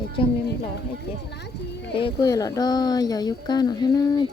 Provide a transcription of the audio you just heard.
Cho mình lọ hay chị. Bé cô là đó giờ yêu ca nó hay nó.